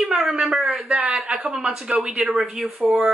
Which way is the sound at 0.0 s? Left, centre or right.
Centre.